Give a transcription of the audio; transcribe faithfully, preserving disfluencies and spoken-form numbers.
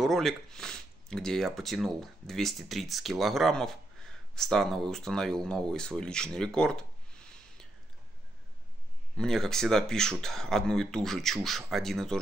Ролик, где я потянул двести тридцать килограммов становой, установил новый свой личный рекорд. Мне, как всегда, пишут одну и ту же чушь, один и тот